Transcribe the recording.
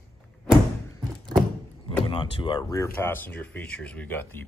Moving on to our rear passenger features, we've got the